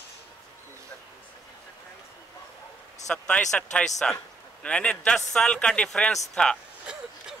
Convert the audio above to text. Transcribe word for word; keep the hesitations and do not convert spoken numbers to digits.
सत्ताईस अट्ठाईस साल, मैंने दस साल का डिफरेंस था।